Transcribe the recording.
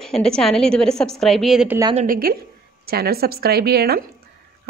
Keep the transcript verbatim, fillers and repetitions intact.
എൻ്റെ ചാനൽ ഇതുവരെ സബ്സ്ക്രൈബ് ചെയ്തിട്ടില്ല എന്നുണ്ടെങ്കിൽ ചാനൽ സബ്സ്ക്രൈബ് ചെയ്യണം.